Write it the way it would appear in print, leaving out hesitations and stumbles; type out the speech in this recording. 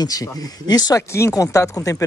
Isso aqui em contato com temperatura.